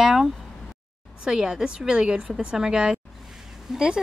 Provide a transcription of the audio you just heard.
Down. So yeah, this is really good for the summer, guys. This